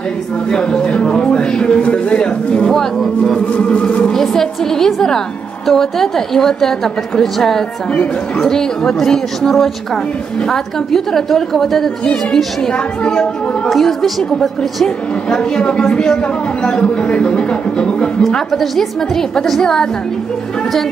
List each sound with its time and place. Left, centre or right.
0.5 s speech: centre
3.3 s a woman's voice: left
4.1 s a woman's voice: centre
13.7 s a woman's voice: centre
15.2 s a woman's voice: centre
18.2 s speech: centre